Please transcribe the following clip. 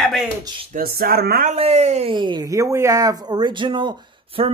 Cabbage, the sarmale. Here we have original